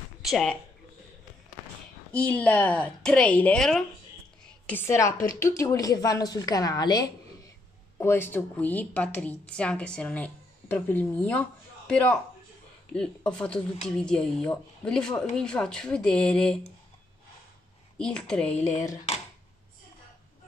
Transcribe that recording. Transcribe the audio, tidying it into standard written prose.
C'è il trailer che sarà per tutti quelli che vanno sul canale. Questo qui, Patrizia, anche se non è proprio il mio, però ho fatto tutti i video io. Ve li faccio vedere il trailer.